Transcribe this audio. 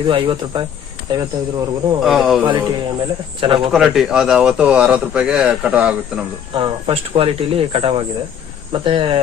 ಇದು 50 ರೂಪಾಯಿ, 55ರವರೆಗೂ ಕ್ವಾಲಿಟಿ ಮೇಲೆ ಚೆನ್ನಾಗಿ. ಕ್ವಾಲಿಟಿ ಅದು ಅವತ್ತು 60 ರೂಪಾಯಿಗೆ ಕಟಾವ್ ಆಗುತ್ತೆ ನಮ್ದು. ಫಸ್ಟ್ ಕ್ವಾಲಿಟಿಲಿ ಕಟಾವಾಗಿದೆ. ಮತ್ತೆ.